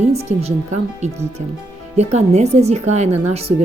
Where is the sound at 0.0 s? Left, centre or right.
Right.